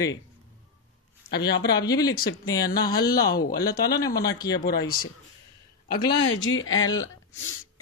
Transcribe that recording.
अब यहाँ पर आप ये भी लिख सकते हैं ना हल्ला हो, अल्लाह ताला ने मना किया बुराई से। अगला है जी एल।